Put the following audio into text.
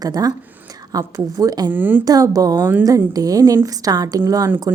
కదా, ఆ పువ్వు ఎంత బాగుందంటే నేను స్టార్టింగ్లో అనుకున్నాను.